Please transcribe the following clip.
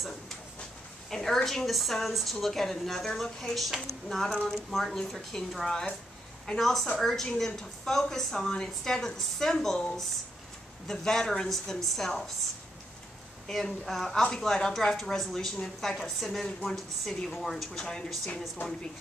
And urging the Sons to look at another location, not on Martin Luther King Drive, and also urging them to focus on, instead of the symbols, the veterans themselves. And I'll be glad, I'll draft a resolution. In fact, I've submitted one to the City of Orange, which I understand is going to be